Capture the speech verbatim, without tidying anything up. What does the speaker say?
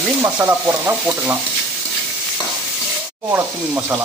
மீன் மசாலா போடுறதுனா போட்டுக்கலாம். கும்பகோணத்து மீன் மசாலா.